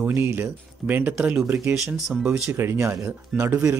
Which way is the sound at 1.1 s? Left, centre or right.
Centre.